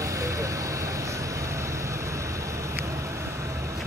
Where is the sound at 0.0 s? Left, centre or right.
Right.